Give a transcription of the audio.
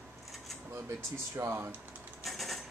A little bit too strong.